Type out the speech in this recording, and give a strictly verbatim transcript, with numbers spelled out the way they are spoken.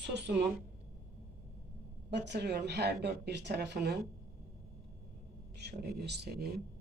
Sosumun batırıyorum her dört bir tarafını. Şöyle göstereyim.